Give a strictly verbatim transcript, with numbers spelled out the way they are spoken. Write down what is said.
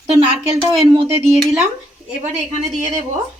তো নারকেলটাও এর মধ্যে দিয়ে দিলাম। এবারে এখানে দিয়ে দেব।